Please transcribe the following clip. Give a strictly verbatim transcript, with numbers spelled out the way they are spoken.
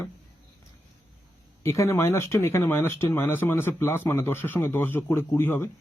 এখানে minus ten, এখানে minus ten, মাইনাসে মাইনাসে প্লাস, মানে দশের সঙ্গে দশ যোগ করে কুড়ি হবে।